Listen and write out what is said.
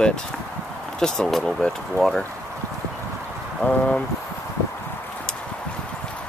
Just a little bit of water.